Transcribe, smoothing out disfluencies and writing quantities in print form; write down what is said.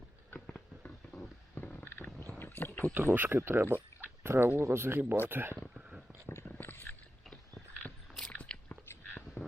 Потрошки треба траву розгрібати.